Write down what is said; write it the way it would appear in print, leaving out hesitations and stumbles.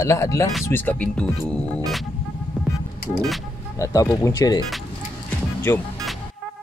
Adalah suis kat pintu tu. Nak tahu apa punca dia? Jom.